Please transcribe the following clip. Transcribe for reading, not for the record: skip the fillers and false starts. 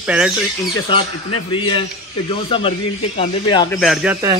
Parrot इनके साथ इतने फ्री है कि जो सा मर्जी इनके कंधे पे आके बैठ जाता है।